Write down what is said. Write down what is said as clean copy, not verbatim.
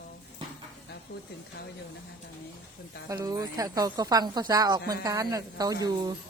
เราพูดถึงเขาอยู่นะคะ ตอนนี้คุณตา เขารู้เขาก็ฟังภาษาออกเหมือนกันน่ะเขาอยู่